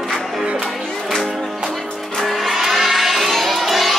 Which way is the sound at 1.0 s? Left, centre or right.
Centre.